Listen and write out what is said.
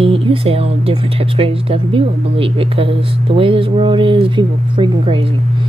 You say all different types of crazy stuff, and people believe it, because the way this world is, people are freaking crazy.